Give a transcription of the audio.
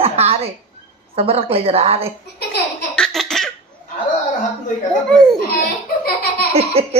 अरे सबर रख ले जरा, अरे। अरे अरे, हाथ में।